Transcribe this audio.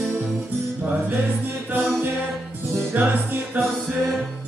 Болезни там нет, не гаснет там свет.